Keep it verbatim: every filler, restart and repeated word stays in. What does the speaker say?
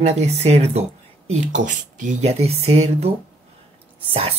De cerdo y costilla de cerdo.